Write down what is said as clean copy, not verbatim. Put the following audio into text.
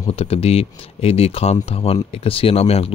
මොහොතකදී එහිදී කාන්තාවන් 109ක්.